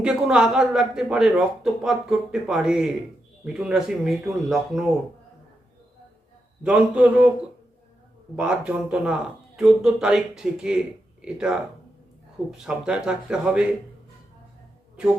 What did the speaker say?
মুখে কোনো আঘাত লাগতে পারে, রক্তপাত করতে পারে। মিথুন রাশি, মিথুন লগ্ন, দন্তরোগ, বাত যন্ত্রণা 14 তারিখ থেকে এটা খুব সাবধানে থাকতে হবে। চোখ।